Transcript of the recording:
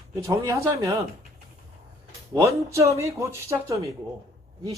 정리하자면 원점이 곧 시작점이고 이